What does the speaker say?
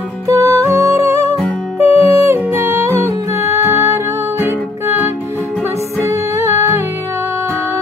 Darating ang araw, ika'y masaya.